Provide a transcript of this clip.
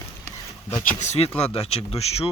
Датчик світла, датчик дощу.